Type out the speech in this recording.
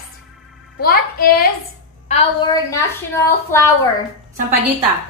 What is our national flower? Sampaguita.